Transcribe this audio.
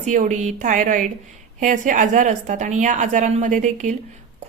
PCOD, thyroid हे असे आजार असतात आणि या आजारांमध्ये देखील.